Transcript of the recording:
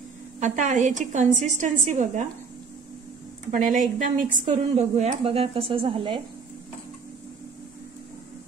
आता याची कन्सिस्टन्सी बघा, आपण याला एकदा मिक्स करून बघूया. बघा कसं झालंय.